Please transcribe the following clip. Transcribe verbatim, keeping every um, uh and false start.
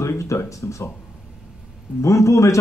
行きたいって言ってもさ、文法めちゃ。